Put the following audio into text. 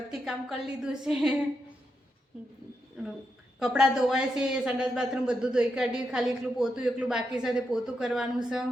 કામ કરી લીધું છે. કપડાં ધોવાય છે, સંડાસ બાથરૂમ બધું ધોઈ કાઢ્યું, ખાલી એકલું પોતું એકલું બાકી છે, તે પોતું કરવાનું છે.